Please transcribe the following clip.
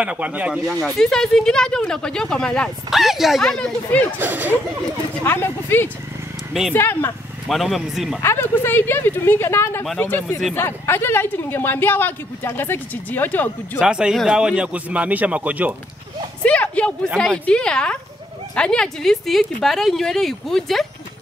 Anakuambiaje? Anakuambianga aje? Si saa zingine hata unakojoa kwa malazi. Amekuficha. Amekuficha. Mimi Sema. Mwanaume mzima. Amekusaidia vitu mingi na anaficha siri Mwanaume mzima. zako. Hata laiti ningemwambia wakikutangaza kijiji yote wakujua. Sasa hii dawa ni ya kusimamisha makojo. Si ya kusaidia. Yaani at least hii kibara nywele ikuje.